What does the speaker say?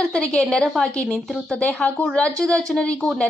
ಕಾರ್ಯಕರ್ತರಿಗೆ ನೆರವಾಗಿ ನಿಂತಿರುತ್ತದೆ ಹಾಗೂ ರಾಜ್ಯದ ಜನರಿಗೂ.